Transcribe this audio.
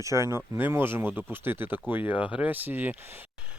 Звичайно, не можемо допустити такої агресії.